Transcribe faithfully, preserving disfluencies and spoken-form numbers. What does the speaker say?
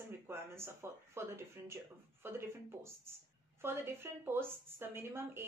Requirements for, for the different for the different posts. For the different posts, the minimum